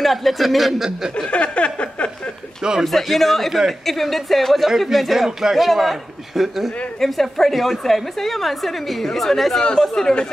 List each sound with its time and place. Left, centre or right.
0.0 s a woman's voice: centre
1.1 s a sound: left
2.8 s a woman's voice: centre
7.0 s a woman's voice: centre